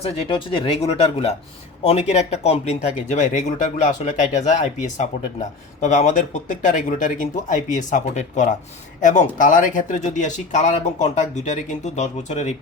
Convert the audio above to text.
যেটা হচ্ছে যে রেগুলেটরগুলা, অনেকের একটা কমপ্লেন থাকে যে ভাই রেগুলেটরগুলো আসলে কাইটা যায়, আইপিএস সাপোর্টেড না। তবে আমাদের প্রত্যেকটা রেগুলেটরে কিন্তু আইপিএস সাপোর্টেড করা। এবং কালারের ক্ষেত্রে যদি আসি, কালার এবং কন্ট্যাক্ট দুইটারে কিন্তু 10 বছরের।